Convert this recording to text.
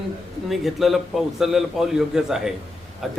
घेतलेलं उचललेलं पाऊल योग्यच आहे.